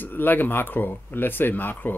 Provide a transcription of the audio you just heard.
Like a macro, let's say macro.